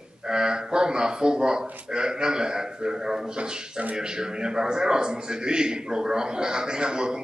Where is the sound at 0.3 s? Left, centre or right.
Centre.